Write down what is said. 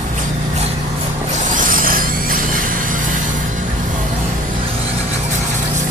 (no speech)